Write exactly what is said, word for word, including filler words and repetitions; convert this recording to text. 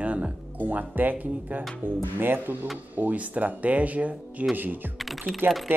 Com a técnica ou método ou estratégia de Egídio. O que que é a